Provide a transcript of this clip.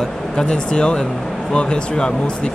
Guns and Steel and Flow of History are mostly